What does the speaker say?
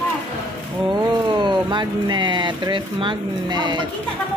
Oh, magnet, ref magnet. Makita na mo.